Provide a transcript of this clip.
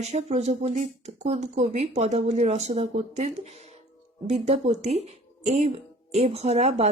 ব্রজাবলী কোন কবি পদাবলী রচনা করতেন? বিদ্যাপতি। এ ভরা।